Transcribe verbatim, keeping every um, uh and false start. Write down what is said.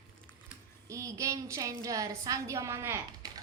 I Game Changer Sadio Mane.